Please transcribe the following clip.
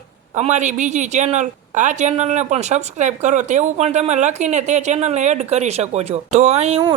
અમારી બીજી ચેનલ, આ ચેનલને પણ સબસ્ક્રાઈબ કરો, તેવું પણ તમે લખીને તે ચેનલને એડ કરી શકો છો. તો અહીં હું